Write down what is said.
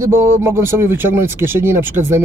Bo mogłem sobie wyciągnąć z kieszeni na przykład z.